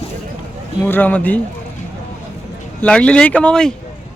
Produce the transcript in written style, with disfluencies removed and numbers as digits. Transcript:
मुर्रामध्ये लागलेली आहे का मामाई?